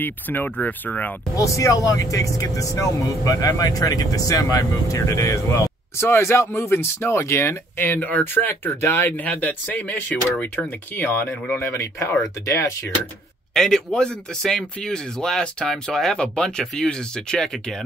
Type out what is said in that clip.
Deep snow drifts around. We'll see how long it takes to get the snow moved, but I might try to get the semi moved here today as well. So I was out moving snow again, and our tractor died and had that same issue where we turned the key on and we don't have any power at the dash here. And it wasn't the same fuse as last time, so I have a bunch of fuses to check again.